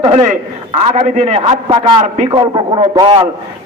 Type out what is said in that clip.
হলে আগামী দিনে হাত পাকার বিকল্প কোন দল।